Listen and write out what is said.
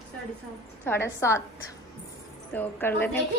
7:30। 7:30। तो कर लेते हैं।